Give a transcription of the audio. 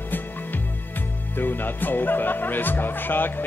Do not open, risk of shark.